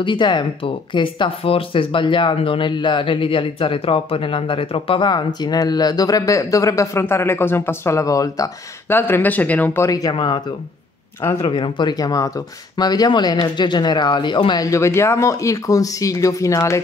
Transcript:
Di tempo, che sta forse sbagliando nell'idealizzare troppo e nell'andare troppo avanti, dovrebbe affrontare le cose un passo alla volta. L'altro invece viene un po' richiamato. L'altro viene un po' richiamato. Ma vediamo le energie generali, o meglio, vediamo il consiglio finale.